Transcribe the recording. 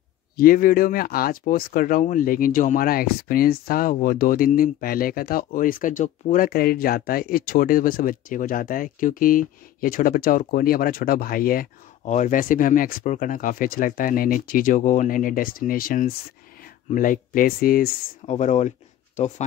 ये वीडियो मैं आज पोस्ट कर रहा हूँ, लेकिन जो हमारा एक्सपीरियंस था वो 2-3 दिन पहले का था। और इसका जो पूरा क्रेडिट जाता है इस छोटे से बच्चे को जाता है, क्योंकि ये छोटा बच्चा और कौन ही, हमारा छोटा भाई है। और वैसे भी हमें एक्सप्लोर करना काफ़ी अच्छा लगता है, नई नई चीज़ों को, नए नए destinations, like places overall. तो।